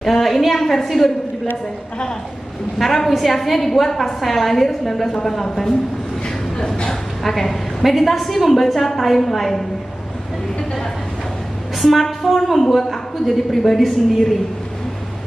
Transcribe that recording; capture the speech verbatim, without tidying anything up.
Uh, ini yang versi dua ribu tujuh belas ya. Karena puisi aslinya dibuat pas saya lahir seribu sembilan ratus delapan puluh delapan. Oke, meditasi membaca timeline. Smartphone membuat aku jadi pribadi sendiri.